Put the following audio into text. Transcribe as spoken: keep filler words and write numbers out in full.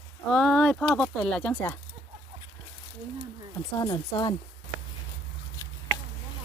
โอ้ยพ่อบ่เป็นละจังเสีย อ่อนซ่อนอ่อนซ่อน